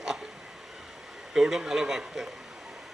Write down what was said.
आहे, एवढं मला वाटतंय.